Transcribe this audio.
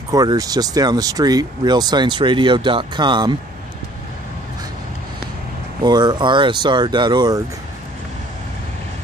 Headquarters just down the street, realscienceradio.com or rsr.org.